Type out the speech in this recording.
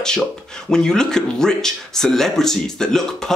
Shop. When you look at rich celebrities that look